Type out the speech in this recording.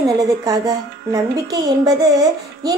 நல்லதுக்காக. நம்பிக்கை என்பது.